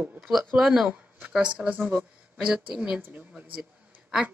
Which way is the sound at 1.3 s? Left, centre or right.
Centre.